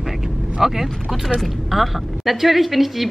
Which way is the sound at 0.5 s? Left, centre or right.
Centre.